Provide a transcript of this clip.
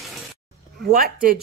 What did